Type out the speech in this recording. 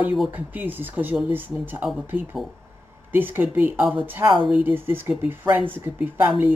You were confused is because you're listening to other people. This could be other tarot readers, this could be friends, it could be family.